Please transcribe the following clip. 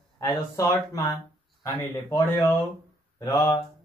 As a सर्टमा हामीले पढ्यौँ र।